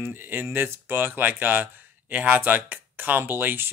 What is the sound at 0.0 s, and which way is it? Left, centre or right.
Speech, right.